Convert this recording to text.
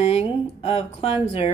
Of cleanser.